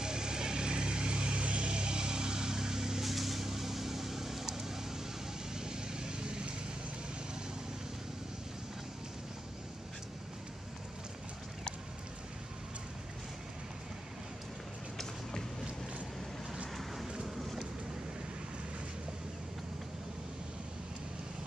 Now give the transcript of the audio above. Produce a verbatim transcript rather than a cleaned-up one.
(no speech)